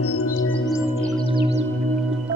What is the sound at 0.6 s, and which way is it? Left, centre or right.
Music, centre.